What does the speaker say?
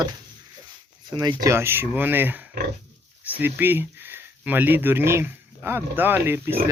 Це найтяжчі. Вони сліпі, малі, дурні. А далі після.